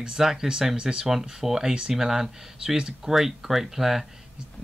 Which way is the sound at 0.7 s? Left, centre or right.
Right.